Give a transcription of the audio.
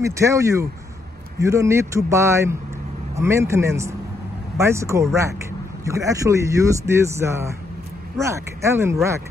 Me tell you, you don't need to buy a maintenance bicycle rack. You can actually use this rack, Allen rack.